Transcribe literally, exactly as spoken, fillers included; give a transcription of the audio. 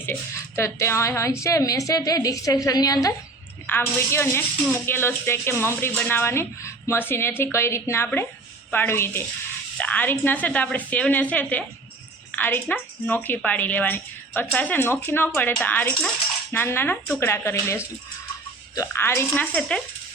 તો તે અહીં છે, મેં છે તે ડિસ્ક્રિપ્શનની અંદર આ વિડીયો નેક્સ્ટ મૂકેલો છે કે મમરી બનાવવાની મશીનેથી કઈ રીતના આપણે પાડવી તે. તો આ રીતના છે, તો આપણે સેવને છે તે આ રીતના નોખી પાડી લેવાની, અથવા છે નોખી ન પડે તો આ રીતના નાના નાના ટુકડા કરી લેશું. તો આ રીતના છે તે.